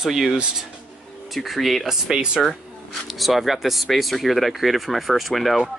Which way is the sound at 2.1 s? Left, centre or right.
Centre.